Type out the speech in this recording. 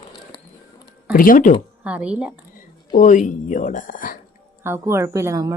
പിടിക്കാൻ പറ്റുമോ? അറിയില്ല. ഒയ്യോടാ. അവക്ക് കുഴപ്പമില്ല. നമ്മൾ.